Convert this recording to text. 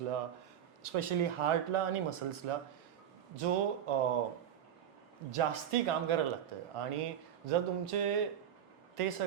Specially हार्टला आणि मसल्सला जो जास्ती काम करायला लागतं आणि जर तुमचे ते.